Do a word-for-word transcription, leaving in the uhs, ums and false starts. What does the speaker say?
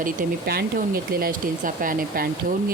इथे मी पॅन ठेवून घेतलेला आहे, स्टीलचा पॅन आहे, पॅन ठेवून.